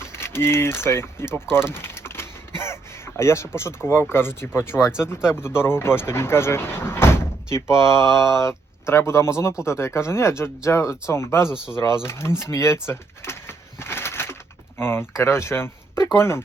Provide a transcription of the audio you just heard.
І цей, і попкорн. А я ще пошуткував, кажу, типа, чувак, це для тебе буде дорого коштувати. Він каже, типа, треба буде Амазону платити. Я кажу, ні, цьому Безосу зразу. Він сміється. О, коротше, прикольно.